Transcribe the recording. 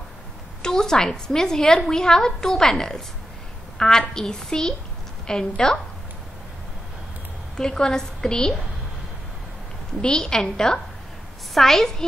Two sides, means here we have two panels. REC, enter, click on a screen, D, enter. Size.